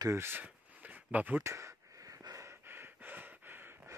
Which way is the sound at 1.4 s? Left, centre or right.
Right.